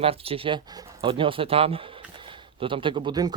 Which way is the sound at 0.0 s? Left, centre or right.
Right.